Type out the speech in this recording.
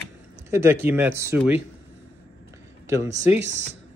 Hideki Matsui, Dylan Cease.